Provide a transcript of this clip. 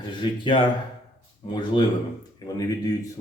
Життя можливими. І вони віддають.